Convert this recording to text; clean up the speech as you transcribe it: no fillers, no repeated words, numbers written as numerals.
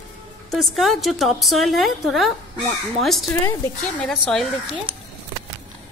तो इसका जो टॉप सॉइल है थोड़ा मॉइस्ट है। देखिए मेरा सॉइल देखिए।